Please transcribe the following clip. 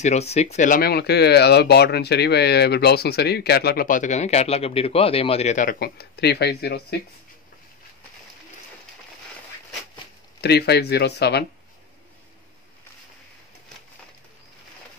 06 எல்லாமே உங்களுக்கு, அதாவது பார்டரும் சரி ப்ளவுஸும் சரி கேட்லாக்ல பார்த்துக்கோங்க. கேட்லாக் எப்படி இருக்கோ அதே மாதிரியே தான் இருக்கும். 3506, 3507.